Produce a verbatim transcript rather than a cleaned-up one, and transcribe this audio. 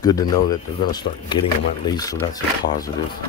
Good to know that they're gonna start getting them at least, so that's a positive.